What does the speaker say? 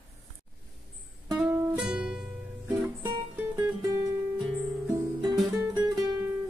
(no speech)